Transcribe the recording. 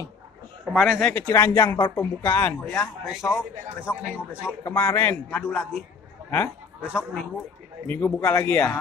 Kemarin saya ke Ciranjang baru pembukaan. Oh ya, besok minggu besok. Kemarin. Ngadu lagi. Hah? Besok minggu. Minggu buka lagi ya?